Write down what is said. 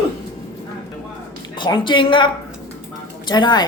ของจริงครับ ใช้ได้